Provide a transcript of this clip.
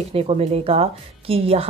देखने को मिलेगा कि यहाँ।